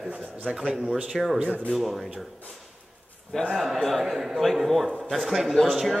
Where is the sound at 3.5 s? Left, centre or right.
Centre.